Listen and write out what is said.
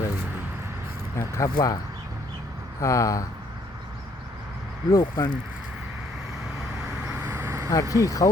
เลย นะครับว่า ลูกมัน ที่เขา